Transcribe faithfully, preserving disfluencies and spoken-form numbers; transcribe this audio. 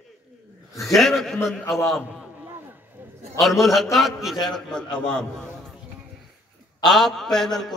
गैरतमंद अवाम और मुल्हकात की गैरतमंद अवाम, आप पैनल को।